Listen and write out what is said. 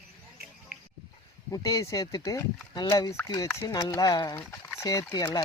முட்டையை சேர்த்துட்டு நல்லா விஸ்கி வச்சு நல்லா சேர்த்து எல்லா.